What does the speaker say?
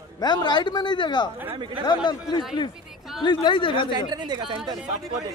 Ma'am right में नहीं देखा। Ma'am ma'am please please please नहीं देखा। सेंटर नहीं देखा, सेंटर।